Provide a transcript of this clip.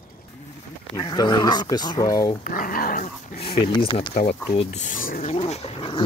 Então é isso, pessoal. Feliz Natal a todos.